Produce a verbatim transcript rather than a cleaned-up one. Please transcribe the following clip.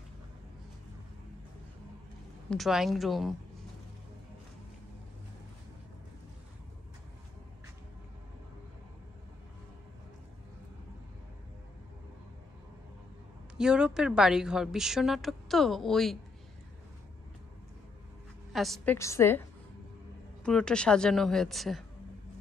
Drawing room. ইউরোপের বাড়িঘর, বিশ্বনাটক তো ওই অ্যাসপেক্টসে পুরোটা সাজানো হয়েছে।